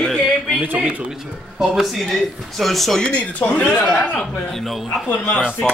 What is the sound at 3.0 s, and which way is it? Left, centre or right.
Speech, left.